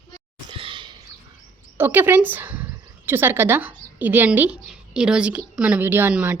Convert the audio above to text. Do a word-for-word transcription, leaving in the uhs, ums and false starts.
Okay friends, చూసారు కదా, ఇది అండి ఈరోజుకి మన వీడియో అన్నమాట.